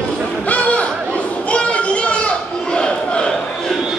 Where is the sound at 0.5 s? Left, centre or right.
Left.